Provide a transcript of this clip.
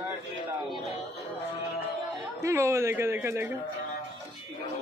वो देखो देखो देखो।